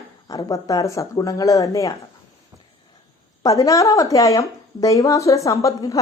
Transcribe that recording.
66 സദ്ഗുണങ്ങൾ തന്നെയാണ്. 16-ാം അധ്യായം ദൈവാസുര സമ്പദ്.